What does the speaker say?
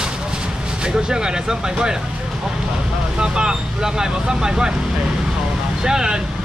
来个上来来300块啦，300，有人爱无？300块，啥人？